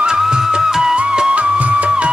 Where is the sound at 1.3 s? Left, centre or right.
Right.